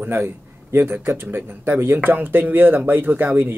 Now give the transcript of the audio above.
នៅយើងត្រូវគិតចំណុចហ្នឹងតែបើយើងចង់ទិញវាដើម្បីធ្វើការវិនិ